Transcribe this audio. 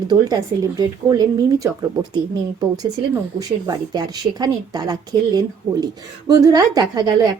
দোলটা celebrate করলেন মিমি চক্রবর্তী। মিমি পৌঁছেছিলেন অঙ্কুশের বাড়িতে আর সেখানে তারা খেললেন হোলি। বন্ধুরা, দেখা গেল এক